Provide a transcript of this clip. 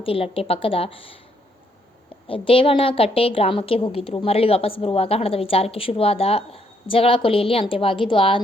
ಲಟ್ಟೆ ಪಕ್ಕದ ದೇವನಕಟ್ಟೆ ಗ್ರಾಮಕ್ಕೆ ಹೋಗಿದ್ದರು. ಮರಳಿ ವಾಪಸ್ ಬರುವಾಗ ಹಣದ ವಿಚಾರಕ್ಕೆ ಶುರುವಾದ ಜಗಳ ಕೊಲೆಯಲ್ಲಿ ಅಂತ್ಯವಾಗಿದ್ದು.